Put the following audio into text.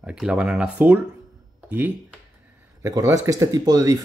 Aquí la banana azul y recordad que este tipo de